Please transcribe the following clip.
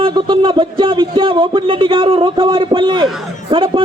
కొనసాగుతున్న బొజ్జ విద్యా ఓపెన్ రెడ్డి గారు, రూకవారిపల్లి, కడప.